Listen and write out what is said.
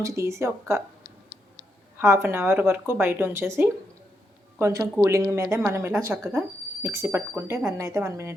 తీసి ఒక half an hour వరకు బయట ఉంచేసి కొంచెం కూలింగ్ మీదే మనం ఇలా చక్కగా మిక్సీ పట్టుకుంటే వెన్న అయితే 1 మినిట్.